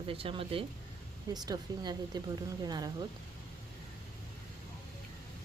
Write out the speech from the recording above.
त्याच्यामध्ये हे स्टफिंग आहे ते भरून घेणार आहोत.